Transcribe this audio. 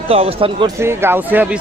তো অবস্থান করছি গাউসিয়া।